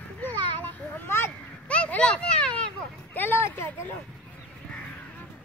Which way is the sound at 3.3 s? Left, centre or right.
Left.